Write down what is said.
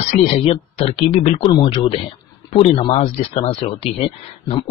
असली हैयत तरकीबी बिल्कुल मौजूद है, पूरी नमाज जिस तरह से होती है।